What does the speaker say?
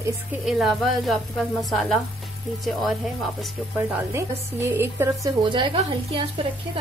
इसके अलावा जो आपके पास मसाला नीचे और है वापस के ऊपर डाल दें। बस ये एक तरफ से हो जाएगा, हल्की आंच पर रखें।